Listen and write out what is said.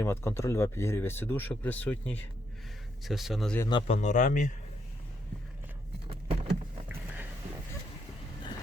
Клімат-контроль, два підігріви сидушок присутній. Це все у нас є на панорамі.